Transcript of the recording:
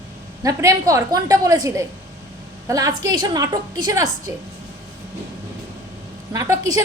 না প্রেম কর, কোনটা বলেছিলে? তাহলে আজকে এইসব নাটক কিসের আসছে? নাটক কিসের?